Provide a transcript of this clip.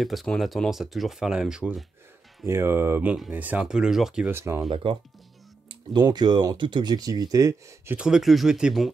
Parce qu'on a tendance à toujours faire la même chose. Et bon, mais c'est un peu le genre qui veut cela, hein, d'accord? Donc, en toute objectivité, j'ai trouvé que le jeu était bon.